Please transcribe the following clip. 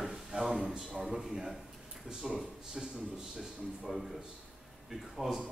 Elements are looking at this sort of systems of system focus, because